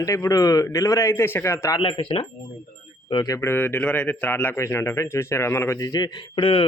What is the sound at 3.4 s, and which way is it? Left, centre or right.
Speech, left.